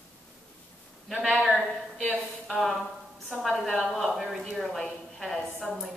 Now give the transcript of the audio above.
No matter if somebody that I love very dearly has suddenly